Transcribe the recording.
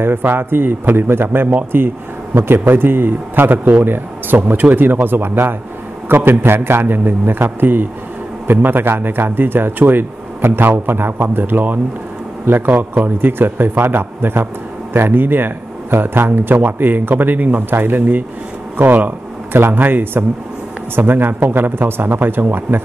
ไฟฟ้าที่ผลิตมาจากแม่เมาะที่มาเก็บไว้ที่ท่าตะโกเนี่ยส่งมาช่วยที่นครสวรรค์ได้ ก็เป็นแผนการอย่างหนึ่งนะครับที่ เป็นมาตรการในการที่จะช่วยบรรเทาปัญหาความเดือดร้อน และก็กรณีที่เกิดไฟฟ้าดับนะครับ แต่อันนี้เนี่ย ทางจังหวัดเองก็ไม่ได้นิ่งนอนใจเรื่องนี้ ก็กำลังให้ สำนักงานป้องกันและบรรเทาสาธารณภัยจังหวัดนะ